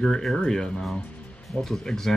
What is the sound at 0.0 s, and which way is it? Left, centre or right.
Speech, centre.